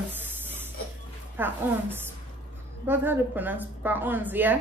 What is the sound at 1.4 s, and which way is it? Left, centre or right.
Speech, centre.